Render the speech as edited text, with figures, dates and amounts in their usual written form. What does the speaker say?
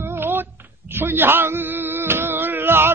춘향을.